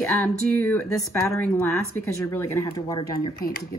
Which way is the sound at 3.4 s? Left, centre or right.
Left.